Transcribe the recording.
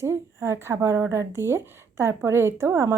খাবার অর্ডার দিয়ে। তারপরে এই তো আমার।